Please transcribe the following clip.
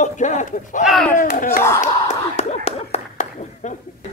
Okay.